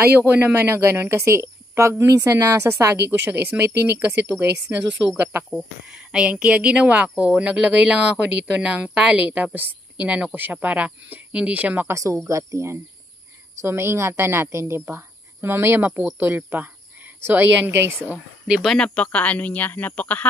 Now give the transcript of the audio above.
Ayoko naman na ganun kasi pag minsan nasasagi ko siya guys, may tinik kasi to guys, nasusugat ako. Ayan, kaya ginawa ko, naglagay lang ako dito ng tali, tapos inano ko siya para hindi siya makasugat yan. So, maingatan natin, 'di ba? So, mamaya maputol pa. So, ayan guys, oh. 'Di ba napaka ano niya, napaka